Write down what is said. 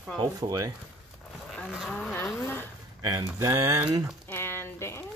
Hopefully. And then. And then. And then.